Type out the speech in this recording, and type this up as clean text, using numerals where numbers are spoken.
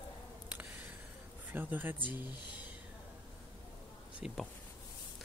Fleur de radis. C'est bon.